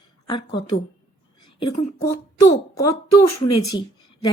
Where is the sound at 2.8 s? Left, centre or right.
Left.